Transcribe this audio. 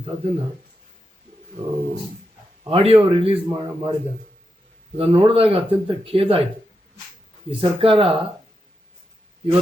ಅದನ್ನು audio release ಮಾಡಿದ್ದಾರೆ. ಅದನ್ನು ನೋಡಿದಾಗ ಅತ್ಯಂತ ಖೇದ ಆಯಿತು. ಈ ಸರ್ಕಾರ.